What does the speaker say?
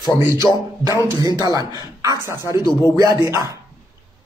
From Ijaw down to hinterland. Ask Asari Dokubo where they are.